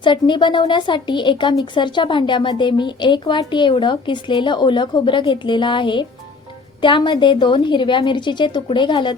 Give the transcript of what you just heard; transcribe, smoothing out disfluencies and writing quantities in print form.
चटणी बनवण्यासाठी एका मिक्सरच्या भांड्यामध्ये मी एक वाटी एवढं किसलेलं ओलं खोबरं घेतलेलं आहे. त्यामध्ये 2 हिरव्या मिरचीचे तुकडे घालत.